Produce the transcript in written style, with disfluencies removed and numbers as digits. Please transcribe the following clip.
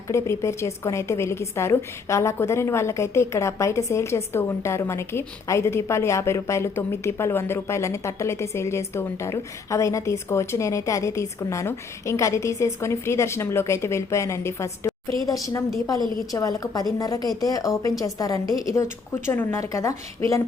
అక్కడే ప్రిపేర్ చేసుకొని అయితే వెలిగిస్తారు. అలా కుదరని వాళ్ళకైతే ఇక్కడ బయట సేల్ చేస్తూ ఉంటారు. మనకి 5 దీపాలు 50 రూపాయలు, 9 దీపాలు 100 రూపాయలు అని తట్టలు అయితే సేల్ చేస్తూ ఉంటారు. అవైనా తీసుకోవచ్చు. నేనైతే అదే తీసుకున్నాను. ఇంకా అది తీసేసుకొని ఫ్రీ దర్శనంలోకి అయితే వెళ్ళిపోయానండి. ఫస్ట్ ఫ్రీ దర్శనం దీపాలు వెలిగించే వాళ్ళకు 10:30కి అయితే ఓపెన్ చేస్తారండి. ఇది వచ్చి కూర్చొని ఉన్నారు కదా, వీళ్ళని.